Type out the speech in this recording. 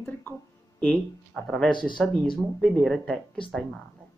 E, attraverso il sadismo, vedere te che stai male.